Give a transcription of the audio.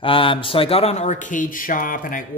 So I got on Arcade Shop and I